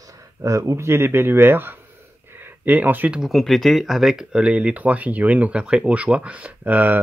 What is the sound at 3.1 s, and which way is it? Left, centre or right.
Speech, centre.